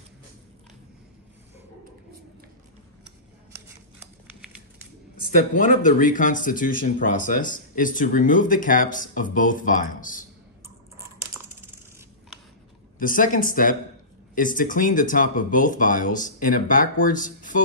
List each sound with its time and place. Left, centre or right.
4.0 s a sound: centre
5.5 s speech: left
13.0 s speech: left